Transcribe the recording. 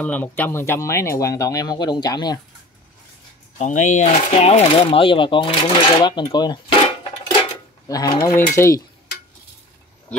Là 100% máy này hoàn toàn em không có đụng chạm nha. Còn cái áo này để mở cho bà con cũng như cô bác mình coi nè, là hàng nó nguyên si.